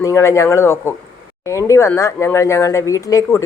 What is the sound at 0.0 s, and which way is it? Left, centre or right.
Speech, centre.